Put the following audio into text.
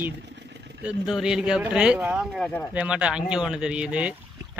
இந்த ஒரு ஹெலிகாப்டரு, இதே மாட்டம் அங்கே ஒன்று தெரியுது.